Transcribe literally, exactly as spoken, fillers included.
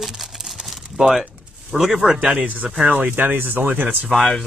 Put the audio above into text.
But we're looking for a Denny's because apparently Denny's is the only thing that survives.